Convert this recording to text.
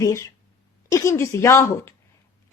Bir. İkincisi yahut.